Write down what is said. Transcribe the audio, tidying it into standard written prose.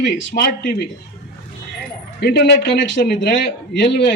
Smart TV, internet connection ಇದ್ದರೆ ಎಲ್ಲಿ.